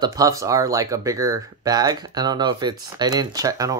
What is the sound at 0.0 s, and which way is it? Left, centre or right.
Speech, centre.